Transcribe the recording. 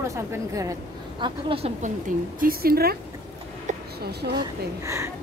Sampean geret. Aku lah sing penting. Cisin ra. Sosote.